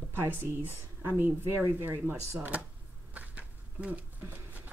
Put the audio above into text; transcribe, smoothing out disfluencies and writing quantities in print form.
Pisces. I mean, very, very much so.